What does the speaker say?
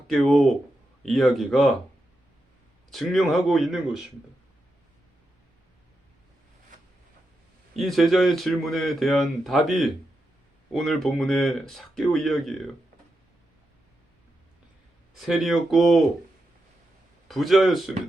삭개오 이야기가 증명하고 있는 것입니다. 이 제자의 질문에 대한 답이 오늘 본문의 삭개오 이야기예요. 세리였고 부자였습니다.